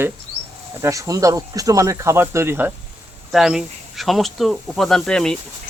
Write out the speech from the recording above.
একটা সুন্দর উৎকৃষ্ট মানের খাবার তৈরি হয়। তাই আমি সমস্ত উপাদানটাই আমি।